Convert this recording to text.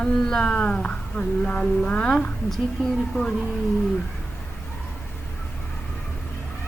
আল্লাহ আল্লাহ আল্লাহ জিকির করি।